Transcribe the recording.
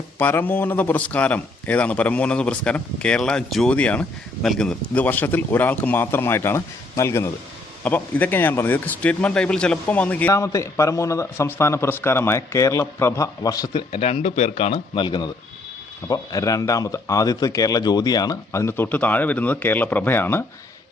പരമോന്നത പുരസ്കാരം ഏതാണ്? പരമോന്നത പുരസ്കാരം കേരള ജ്യോതിയാണ് നൽകുന്നത്. ഇത് വർഷത്തിൽ ഒരാൾക്ക് മാത്രമായിട്ടാണ് നൽകുന്നത്. അപ്പം ഇതൊക്കെ ഞാൻ പറഞ്ഞത്, ഇതൊക്കെ സ്റ്റേറ്റ്മെൻറ്റ് ടൈപ്പിൽ ചിലപ്പം വന്ന്. രണ്ടാമത്തെ പരമോന്നത സംസ്ഥാന പുരസ്കാരമായ കേരള പ്രഭ വർഷത്തിൽ 2 പേർക്കാണ് നൽകുന്നത്. അപ്പോൾ രണ്ടാമത്തെ, ആദ്യത്തെ കേരള ജ്യോതിയാണ്, അതിന് തൊട്ട് താഴെ വരുന്നത് കേരള പ്രഭയാണ്.